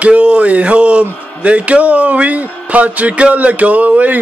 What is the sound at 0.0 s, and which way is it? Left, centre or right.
Speech, right.